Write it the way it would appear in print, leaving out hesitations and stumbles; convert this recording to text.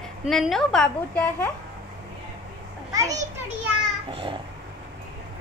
नन्नू बाबू क्या है? बड़ी चिड़िया।